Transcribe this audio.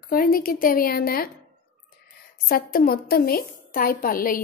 குழந்தைக்கு தேவையான சத்து மொத்தமே தாய்ப்பாலில்.